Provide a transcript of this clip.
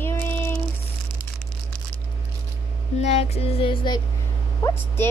Earrings. Next is this, like, what's this?